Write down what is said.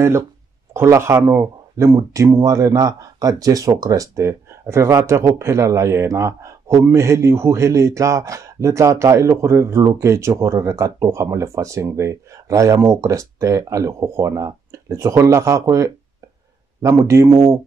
Le kgolagano le Modimo wa rena ka Jesu Kriste. Re rate go phelela yena, gomme he lehu he le tla, le tla tla e le gore re loketše gore re ka tloga mo lefaseng le, ra ya moo Kriste a lego gona, letsogong la gagwe la Modimo.